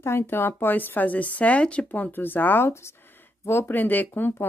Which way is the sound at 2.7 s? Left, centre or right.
Left.